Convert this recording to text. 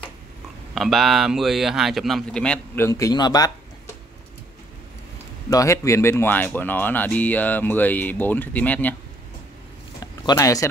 32.5 cm, đường kính loa bass. Đo hết viền bên ngoài của nó là đi 14 cm nhé. Con này sẽ.